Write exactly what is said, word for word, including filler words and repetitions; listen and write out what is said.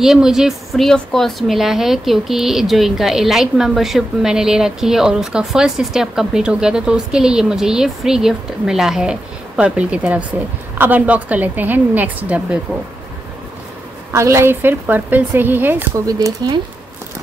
ये मुझे free of cost मिला है क्योंकि जो इनका एलाइट मेंबरशिप मैंने ले रखी है और उसका first step complete हो गया था, तो उसके लिए ये मुझे ये फ्री गिफ्ट मिला है पर्पल की तरफ से। अब अनबॉक्स कर लेते हैं नेक्स्ट डब्बे को। अगला ये फिर पर्पल से ही है, इसको भी देख लें।